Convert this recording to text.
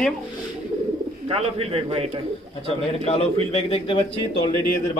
কালো ফিলব্যাক ভাই এটা। আচ্ছা ভাই, কালো ফিলব্যাক দেখতে পাচ্ছি। তো অলরেডি এদের।